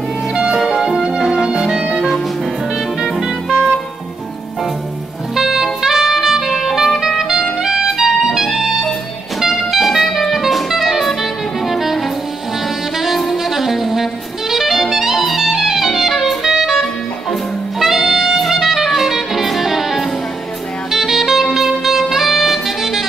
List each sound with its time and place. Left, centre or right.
0.3 s music: right
0.6 s music: centre; by 2.0 s right
3.0 s music: centre
5.3 s saxophone: centre
7.1 s music: centre
7.6 s clarinet: centre
9.4 s music: centre
13.2 s saxophone: centre
14.5 s music: centre
20.9 s saxophone: centre